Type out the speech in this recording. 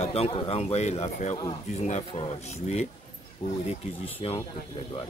A donc renvoyé l'affaire au 19 juillet pour réquisition et plaidoirie.